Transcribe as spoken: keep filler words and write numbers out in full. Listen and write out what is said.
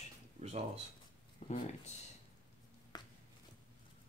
Resolves. Alright.